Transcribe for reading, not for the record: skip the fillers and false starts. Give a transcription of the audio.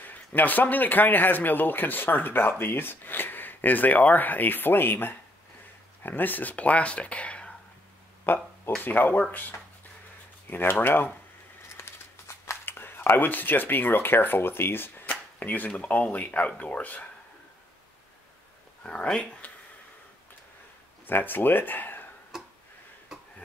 Now, something that kind of has me a little concerned about these is they are a flame, and this is plastic. But we'll see how it works. You never know. I would suggest being real careful with these and using them only outdoors. All right, that's lit.